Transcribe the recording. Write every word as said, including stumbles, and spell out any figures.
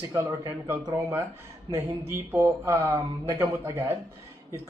Physical or chemical trauma na hindi po um, nagamot agad. It